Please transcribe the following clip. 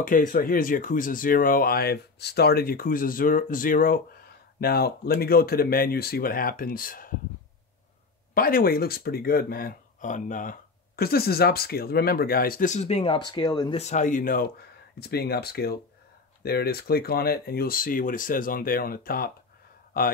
Okay, so here's Yakuza 0. I've started Yakuza 0. Now, let me go to the menu, see what happens. By the way, it looks pretty good, man. On because this is upscaled. Remember, guys, this is being upscaled, and this is how you know it's being upscaled. There it is. Click on it, and you'll see what it says on there on the top.